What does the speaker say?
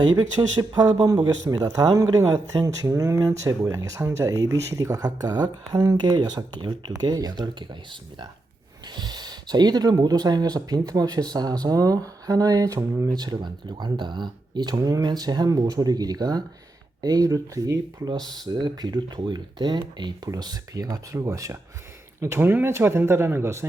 278번 보겠습니다. 다음 그림 같은 직육면체 모양의 상자 A, B, C, D가 각각 1개, 6개, 12개, 8개가 있습니다. 자, 이들을 모두 사용해서 빈틈없이 쌓아서 하나의 정육면체를 만들려고 한다. 이 정육면체 한 모서리 길이가 A 루트 2 플러스 B 루트 5일 때 A 플러스 B의 값을 구하시오. 정육면체가 된다라는 것은